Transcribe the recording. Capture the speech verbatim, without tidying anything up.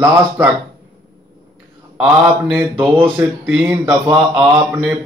Last तक आपने दो से तीन दफ़ा आपने।